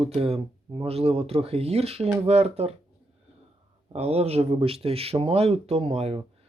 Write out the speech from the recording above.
Бути, можливо, трохи гірший інвертор, але вже, вибачте, що маю, то маю.